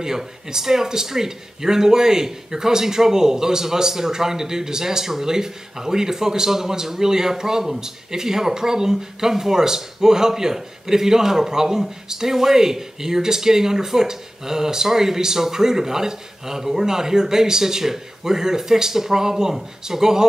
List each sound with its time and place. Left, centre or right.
0.0 s speech: centre